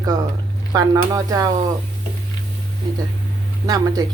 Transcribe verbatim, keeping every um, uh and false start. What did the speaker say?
ก็ปั่นเอาเนาะเจ้า นี่จ้ะ น้ำมันจะ